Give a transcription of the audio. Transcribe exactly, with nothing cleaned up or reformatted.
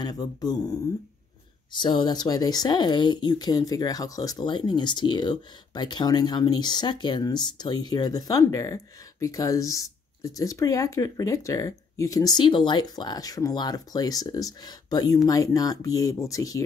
Of a boom. So that's why they say you can figure out how close the lightning is to you by counting how many seconds till you hear the thunder, because it's, it's a pretty accurate predictor. You can see the light flash from a lot of places, but you might not be able to hear.